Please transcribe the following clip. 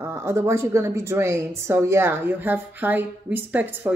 Otherwise, you're going to be drained. So yeah, you have high respect for